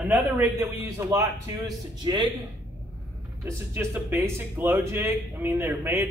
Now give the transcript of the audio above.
Another rig that we use a lot too is to jig. This is just a basic glow jig. I mean, they're made.